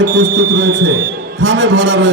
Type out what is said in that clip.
প্রস্তুত রয়েছে, খামে ভরা রয়েছে।